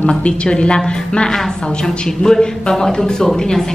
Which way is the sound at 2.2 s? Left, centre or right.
Centre.